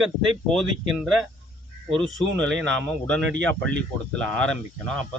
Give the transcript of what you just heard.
போதிக்கின்ற ஒரு சூழ்நிலை நாம் உடனடியாக பள்ளிக்கூடத்தில் ஆரம்பிக்கணும். அப்போ.